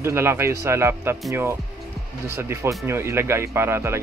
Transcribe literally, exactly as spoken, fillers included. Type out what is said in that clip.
Doon na lang kayo sa laptop nyo, doon sa default nyo ilagay para talaga.